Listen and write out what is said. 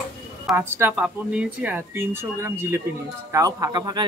5টা পাঁপড় নিয়েছি আর 300 গ্রাম জিলেপি নিয়েছি, তাও ফাঁকা ফাঁকা।